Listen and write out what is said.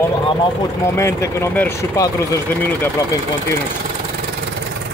Am avut momente când au mers și 40 de minute aproape în continuu.